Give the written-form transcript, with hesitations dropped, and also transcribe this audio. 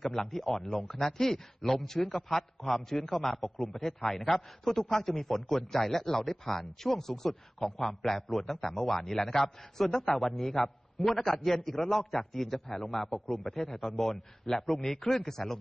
กำลังที่อ่อนลงขณะที่ลมชื้นก็พัดความชื้นเข้ามาปกคลุมประเทศไทยนะครับทั่วทุกภาคจะมีฝนกวนใจและเราได้ผ่านช่วงสูงสุดของความแปรปรวนตั้งแต่เมื่อวานนี้แล้วนะครับส่วนตั้งแต่วันนี้ครับมวลอากาศเย็นอีกระลอกจากจีนจะแผ่ลงมาปกคลุมประเทศไทยตอนบนและพรุ่งนี้คลื่นกระแสลม